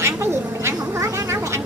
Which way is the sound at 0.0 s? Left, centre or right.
Right.